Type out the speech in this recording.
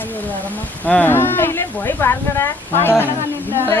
ஒரு வாரமா. போய் பாருங்கடா.